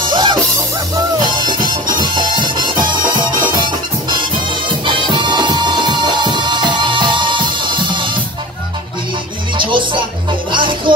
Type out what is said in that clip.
Vive dichosa debajo.